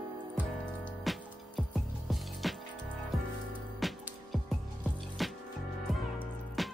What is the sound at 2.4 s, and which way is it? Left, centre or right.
Music, centre.